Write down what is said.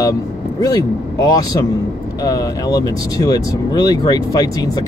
Really awesome elements to it. Some really great fight scenes. The